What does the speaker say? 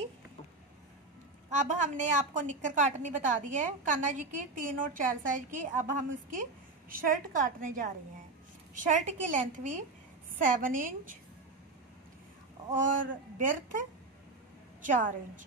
अब हमने आपको निक्कर काटनी बता दी है कान्हा जी की 3 और 4 साइज की। अब हम उसकी शर्ट काटने जा रहे हैं। शर्ट की लेंथ भी 7 इंच और ब्रेथ 4 इंच।